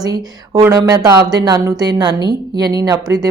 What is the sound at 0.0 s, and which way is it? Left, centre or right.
Speech, centre.